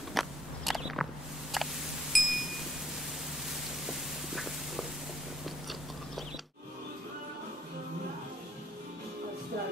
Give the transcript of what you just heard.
(no speech)